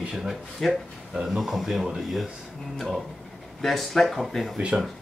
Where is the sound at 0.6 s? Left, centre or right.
Centre.